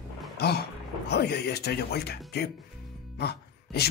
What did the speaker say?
Oh, ya estoy de vuelta. Sí. Es